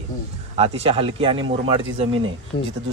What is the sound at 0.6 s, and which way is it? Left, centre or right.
Speech, right.